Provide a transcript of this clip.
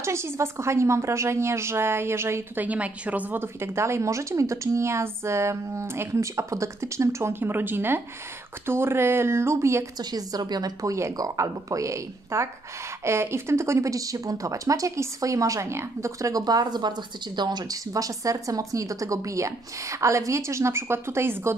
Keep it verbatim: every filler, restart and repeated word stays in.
Części z Was, kochani, mam wrażenie, że jeżeli tutaj nie ma jakichś rozwodów i tak dalej, możecie mieć do czynienia z jakimś apodyktycznym członkiem rodziny, który lubi, jak coś jest zrobione po jego albo po jej, tak? I w tym tygodniu będziecie się buntować. Macie jakieś swoje marzenie, do którego bardzo, bardzo chcecie dążyć. Wasze serce mocniej do tego bije. Ale wiecie, że na przykład tutaj zgody